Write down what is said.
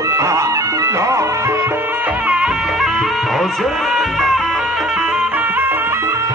Ah, no. Jose.